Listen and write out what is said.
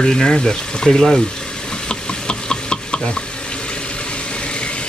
In there, that's for 2 loads. So.